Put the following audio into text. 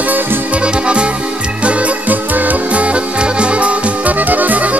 (no speech)